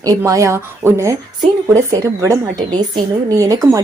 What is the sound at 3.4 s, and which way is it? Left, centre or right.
Speech, right.